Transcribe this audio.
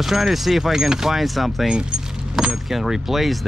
Was trying to see if I can find something that can replace